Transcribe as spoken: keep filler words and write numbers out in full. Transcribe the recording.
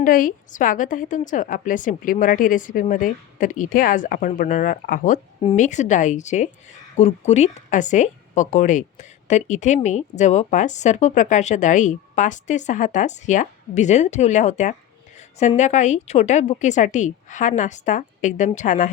मंडळी, स्वागत आहे तुमचं आपल्या सिम्पली मराठी रेसिपीमध्ये. तर इथे आज आपण बनवणार आहोत मिक्स डाळीचे कुरकुरीत असे पकोडे. तर इथे मी जवळपास सर्व प्रकारच्या डाळी पाच ते सहा तास या भिजत ठेवल्या होत्या. संध्याकाळी छोट्या भुकेसाठी हा नाश्ता एकदम छान आहे.